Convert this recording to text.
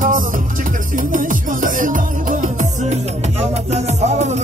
Güneş batsın, ay batsın.